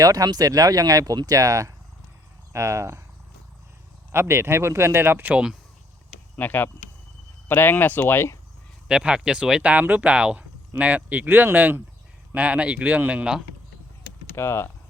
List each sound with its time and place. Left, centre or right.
0.0 s speech: right
2.5 s speech: right
4.1 s speech: right
5.2 s speech: centre
6.3 s speech: left
8.9 s speech: centre
14.3 s speech: left